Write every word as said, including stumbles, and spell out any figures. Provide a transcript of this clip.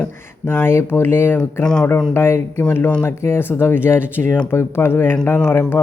നായെ പോലെ വിക്രം അവിടെ ഉണ്ടായിരിക്കുമല്ലോ എന്നൊക്കെ സുധ വിചാരിച്ചിരിക്കുന്നു. അപ്പോൾ ഇപ്പോൾ അത് വേണ്ടാന്ന് പറയുമ്പോൾ.